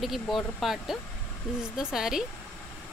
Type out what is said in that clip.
Border part. This is the saree.